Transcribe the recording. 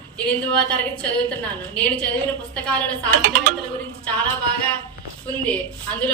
8వ తరగతి చదువుతున్నాను. నేను చదివిన పుస్తకాలలో శాస్త్రవేత్తల గురించి చాలా బాగా ఉంది. అందులో.